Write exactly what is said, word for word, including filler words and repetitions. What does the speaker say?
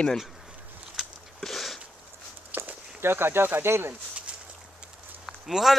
Doka Doka Damon. Muhammad.